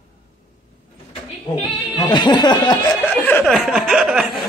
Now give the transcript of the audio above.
Oh.